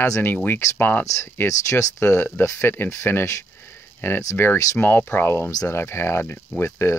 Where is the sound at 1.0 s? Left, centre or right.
Left.